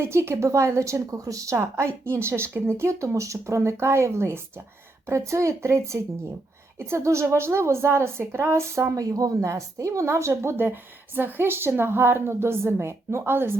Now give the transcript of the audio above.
Не тільки вбиває личинку хруща, а й інших шкідників, тому що проникає в листя. Працює 30 днів. І це дуже важливо зараз якраз саме його внести. І вона вже буде захищена гарно до зими. Ну, але